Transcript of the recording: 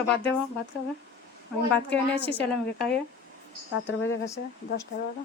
ভাত দেবো, ভাত খাবে। আমি ভাত খেয়ে নিয়েছি, ছেলে মেয়েকে খাইয়ে। রাত্রে বেজে গেছে 10টা 11টা।